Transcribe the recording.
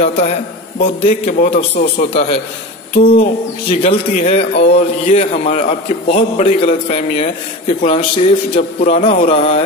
जाता है, बहुत देख के बहुत अफसोस होता है। तो ये गलती है और ये हमारे आपकी बहुत बड़ी गलत फहमी है कि कुरान शरीफ जब पुराना हो रहा है।